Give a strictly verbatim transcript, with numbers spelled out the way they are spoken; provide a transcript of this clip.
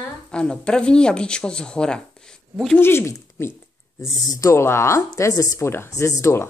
Ano, první jablíčko z hora. Buď můžeš být, mít z dola, to je ze spoda, ze zdola.